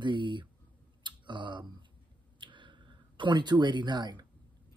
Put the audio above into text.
The 2289.